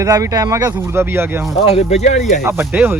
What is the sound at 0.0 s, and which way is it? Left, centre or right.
Speech, centre.